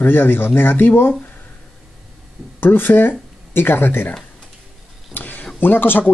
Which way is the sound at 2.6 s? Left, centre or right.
Left.